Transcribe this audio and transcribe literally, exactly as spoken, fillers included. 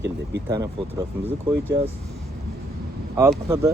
Şekilde bir tane fotoğrafımızı koyacağız. Altına da.